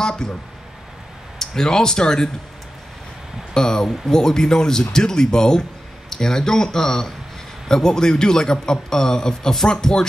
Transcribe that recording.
Popular. It all started what would be known as a diddley bow, and I don't, what they would do, like a front porch.